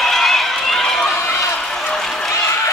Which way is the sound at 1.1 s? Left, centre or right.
Left.